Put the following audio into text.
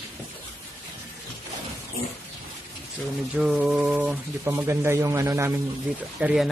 So medyo hindi pa maganda yung ano namin dito, area.